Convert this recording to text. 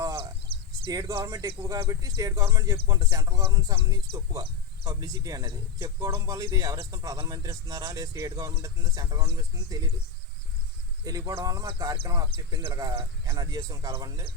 State government ఎక్కువ కాబట్టి state government చెప్పుకుంటారు, సెంట్రల్ గవర్నమెంట్ సంబంధించి తక్కువ పబ్లిసిటీ అనేది చెప్పుకోవడం వల్ల ఇది ఎవరిస్తాం, ప్రధానమంత్రి ఇస్తున్నారా లేదా స్టేట్ గవర్నమెంట్ ఇస్తుందా సెంట్రల్ గవర్నమెంట్ ఇస్తుందో తెలియదు. తెలియకపోవడం వల్ల మా కార్యక్రమం చెప్పింది ఇలాగా ఎన్ఆర్జీఎస్ కలవండి.